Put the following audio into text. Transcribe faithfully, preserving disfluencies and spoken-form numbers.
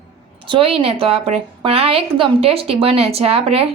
જોઈને તો આપણે પણ આ એકદમ ટેસ્ટી બને છે. આપણે.